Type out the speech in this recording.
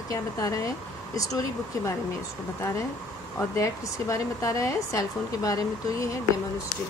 क्या बता रहा है? स्टोरी बुक के बारे में इसको बता रहा है। और दैट किसके बारे में बता रहा है? सेलफोन के बारे में। तो ये है डेमोन्स्ट्रेटिव।